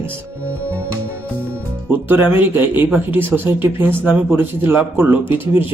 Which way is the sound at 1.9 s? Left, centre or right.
Right.